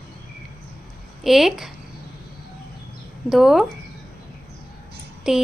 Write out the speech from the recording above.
1 2 3।